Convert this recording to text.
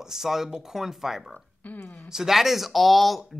Soluble corn fiber. So that is all